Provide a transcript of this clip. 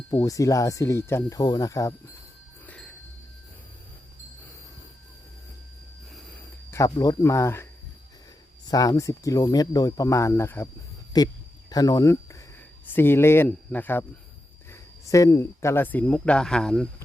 ปู่ศิลาสิริจันโทนะครับ ขับรถมา 30 กิโลเมตรโดยประมาณนะครับ ติดถนน4เลนนะครับ เส้นกาฬสินธุ์มุกดาหาร